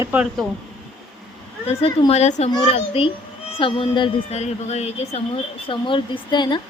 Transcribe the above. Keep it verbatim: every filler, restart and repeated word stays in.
पडतो तसं तुम्हाला समोर अगदी समुंदर दिसणार. हे बघा, हे जे समोर समोर दिसतंय ना.